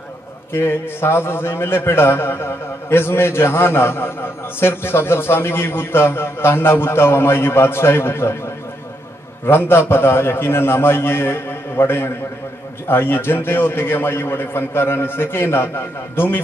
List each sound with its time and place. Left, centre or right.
0.5 s a man's voice: left
9.5 s a man's voice: left